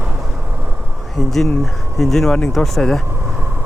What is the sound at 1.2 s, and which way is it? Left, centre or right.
Speech, centre.